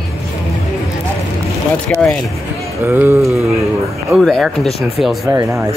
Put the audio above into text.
Let's go in. Ooh. Ooh, the air conditioning feels very nice.